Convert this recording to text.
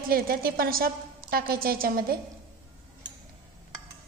घेतलेल्या ते पण अशा टाकायच्या याच्यामध्ये.